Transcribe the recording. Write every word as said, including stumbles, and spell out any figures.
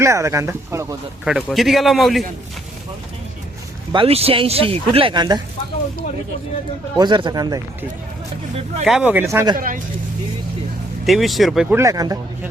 कुठला आहे आता कांदा? खडक. किती गेला माऊली? बावीसशे ऐंशी. कुठला आहे कांदा? ओझरचा कांदा आहे. ठीक. काय भाव गेले सांगा? तेवीसशे रुपये. कुठला आहे कांदा?